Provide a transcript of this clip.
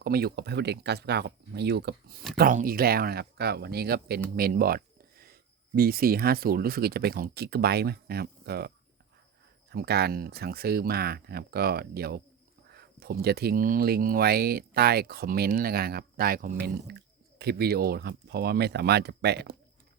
ก็มาอยู่กับเพชรเด็ก99ครับมาอยู่กับกล่องอีกแล้วนะครับ ก็วันนี้ก็เป็นเมนบอร์ด B450 รู้สึกจะเป็นของ Gigabyte ไหมนะครับ ก็ ทำการสั่งซื้อมานะครับ ก็เดี๋ยว ผมจะทิ้งลิงก์ไว้ใต้คอมเมนต์แล้วกันครับ ใต้คอมเมนต์คลิปวิดีโอนะครับ เพราะว่าไม่สามารถจะแปะ